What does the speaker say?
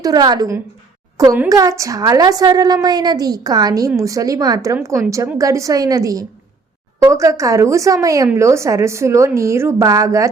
కొంగ చాలా సరళమైనది, కానీ ముసలి మాత్రం కొంచెం గడుసైనది. ఒక కరువు సమయంలో సరస్సులో నీరు బాగా.